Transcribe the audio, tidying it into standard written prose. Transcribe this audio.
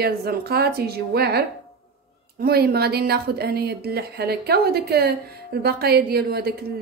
الزنقة تيجي واعر. المهم غادي ناخذ انايا الدلاح بحال هكا، وهداك البقايا ديالو هذاك.